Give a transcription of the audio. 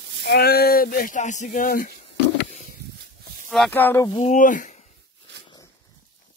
Ei, besta cigana. Pra cabra boa.